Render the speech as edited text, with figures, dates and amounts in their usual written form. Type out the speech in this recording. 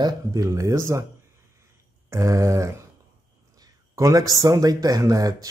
Beleza. Conexão da internet.